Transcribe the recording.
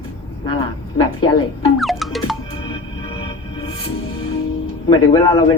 น่ารักแบบพี่อเล็ก หมายถึงเวลาเราเป็น